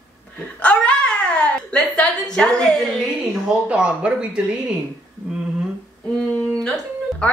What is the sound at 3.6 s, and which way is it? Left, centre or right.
Speech, right.